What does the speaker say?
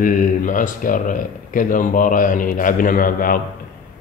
المعسكر كذا مباراة يعني لعبنا مع بعض.